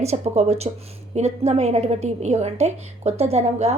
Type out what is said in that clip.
చెప్పుకోవచ్చు. వినూత్నమైనటువంటి అంటే కొత్తదనంగా.